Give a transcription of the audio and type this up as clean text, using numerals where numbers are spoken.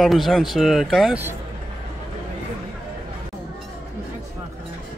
Parmezaanse kaas. Een extra gerecht.